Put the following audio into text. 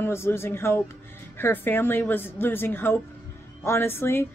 Was losing hope. Her family was losing hope, honestly.